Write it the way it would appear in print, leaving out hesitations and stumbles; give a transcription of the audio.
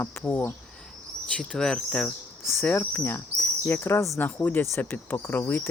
По 4 серпня якраз знаходяться під покровителем.